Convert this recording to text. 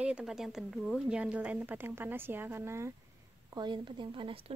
Di tempat yang teduh, jangan diletakkan tempat yang panas ya, karena kalau di tempat yang panas tuh.